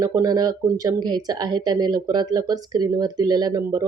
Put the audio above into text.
कोणाला कुंचम घ्यायचं आहे त्याने लवकरात लवकर स्क्रीनवर दिलेल्या नंबरवर.